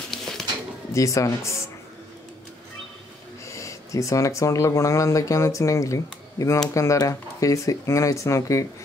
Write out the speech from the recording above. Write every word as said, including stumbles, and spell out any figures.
G seven X G seven X കൊണ്ടുള്ള ഗുണങ്ങൾ എന്തൊക്കെയാണെന്ന് വെച്ചിട്ടുണ്ടെങ്കിൽ ഇത് നമുക്ക് എന്താ പറയുക, ഫേസ് ഇങ്ങനെ വെച്ച് നമുക്ക്.